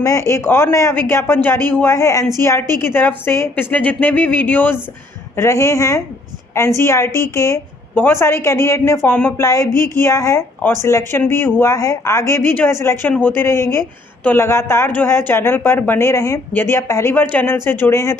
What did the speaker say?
में एक और नया विज्ञापन जारी हुआ है एनसीईआरटी की तरफ से। पिछले जितने भी वीडियोस रहे हैं एनसीईआरटी के, बहुत सारे कैंडिडेट ने फॉर्म अप्लाई भी किया है और सिलेक्शन भी हुआ है। आगे भी जो है सिलेक्शन होते रहेंगे, तो लगातार जो है चैनल पर बने रहें। यदि आप पहली बार चैनल से जुड़े हैं।